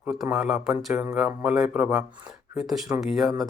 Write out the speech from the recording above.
कृतमाला, पंचगंगा, मलयप्रभा, श्वेतशृंगी या नद्या.